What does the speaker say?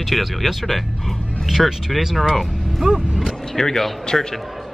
2 days ago, yesterday. Church, 2 days in a row. Ooh. Here we go, churching.